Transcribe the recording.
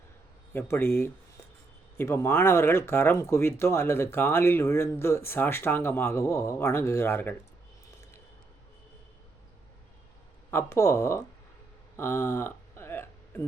எப்படி? இப்போ மாணவர்கள் கரம் குவித்தோ அல்லது காலில் விழுந்து சாஷ்டாங்கமாகவோ வணங்குகிறார்கள். அப்போது.